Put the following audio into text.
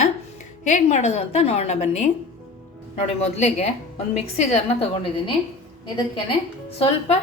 ಹೇಗೆ ಮಾಡೋದು ಅಂತ ನೋಡೋಣ ಬನ್ನಿ. ನೋಡಿ, ಮೊದಲಿಗೆ ಒಂದು ಮಿಕ್ಸಿ ಜಾರ್ನ ತೊಗೊಂಡಿದ್ದೀನಿ. ಇದಕ್ಕೇ ಸ್ವಲ್ಪ